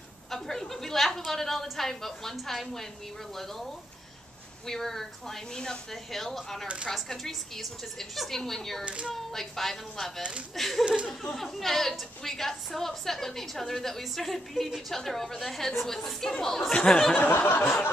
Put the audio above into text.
We laugh about it all the time, but one time when we were little, we were climbing up the hill on our cross-country skis, which is interesting when you're like 5 and 11. And we got so upset with each other that we started beating each other over the heads with the ski poles.